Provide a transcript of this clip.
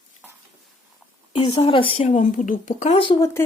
І зараз я вам буду показувати.